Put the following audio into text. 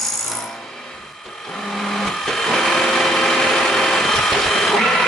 (no speech)